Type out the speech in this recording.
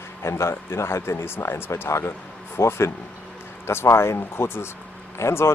Händler innerhalb der nächsten ein, zwei Tage vorfinden. Das war ein kurzes Hands-on.